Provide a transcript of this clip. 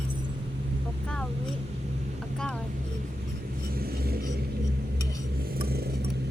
เอา9วิเอา9 นาที